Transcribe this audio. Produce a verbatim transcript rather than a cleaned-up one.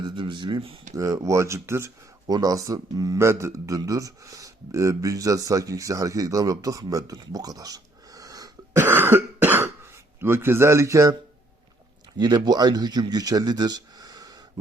Dediğimiz gibi e, vaciptir. Onun aslı meddündür. E, birinci sakin ikisi hareket idgam yaptık. Meddün. Bu kadar. Ve kezalike yine bu aynı hüküm geçerlidir.